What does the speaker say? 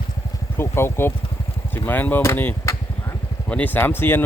พลุเผากบสิมานบ่มื้อนี้ วันนี้สามเซียน